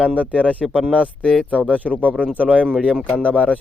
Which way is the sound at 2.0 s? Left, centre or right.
Right.